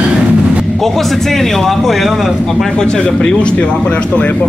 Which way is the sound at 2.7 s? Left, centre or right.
Centre.